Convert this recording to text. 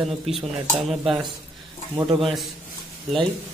सानो पिस बनाएर तामा बाँस, मोटो बाँसलाई।